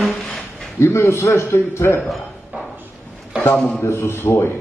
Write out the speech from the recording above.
Imaju sve što im treba, tamo gde su svoji.